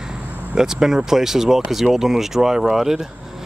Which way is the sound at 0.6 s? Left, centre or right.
Centre.